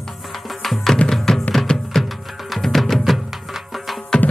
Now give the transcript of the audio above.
(no speech)